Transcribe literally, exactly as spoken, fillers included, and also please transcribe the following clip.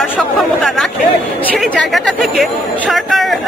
সক্ষমতা রাখে। সেই জায়গাটা থেকে সরকার।